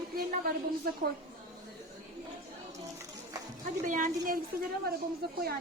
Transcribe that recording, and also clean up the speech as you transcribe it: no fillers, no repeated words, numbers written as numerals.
Beğendiklerini al arabamıza koy. Hadi beğendiğin elbiseleri al arabamıza koy anne.